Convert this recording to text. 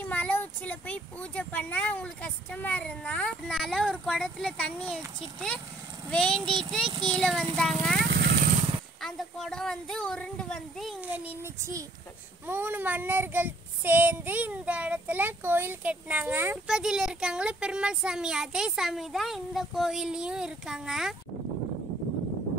மலை உச்சியில போய் பூஜை பண்ண அவங்களுக்கு கஷ்டமா இருந்தா அதனால ஒரு குடத்துல தண்ணி வச்சுட்டு வேண்டிட்டு கீழே வந்தாங்க. அந்த குடம் வந்து உருண்டு வந்து இங்க நின்னுச்சு. 3 மன்னர்கள் சேர்ந்து இந்த இடத்துல கோயில் கட்டினாங்க. திருப்பதியில இருக்காங்களே பெருமாள் சாமி, அதே சாமி தான் இந்த கோயிலையும் இருக்காங்க.